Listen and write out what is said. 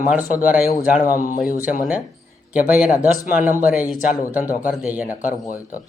માણસો દ્વારા એવું જાણવા મળ્યું છે મને કે ભાઈ એના 10મા નંબરે એ ચાલુ ધંધો કરી દે, એને કરવો હોય તો.